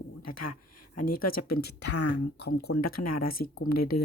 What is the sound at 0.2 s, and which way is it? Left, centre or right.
Speech, left.